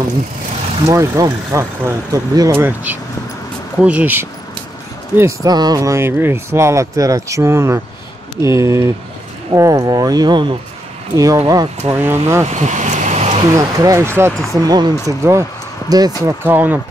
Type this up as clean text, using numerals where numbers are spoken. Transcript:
Moj dom, kako je to bilo već, kužiš, i stalno i slala te račune i ovo i ono i ovako i onako i na kraju šta ti se, molim te, desilo, kao ono.